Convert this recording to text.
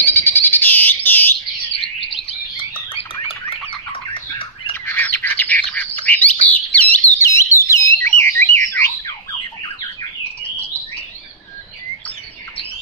(no speech)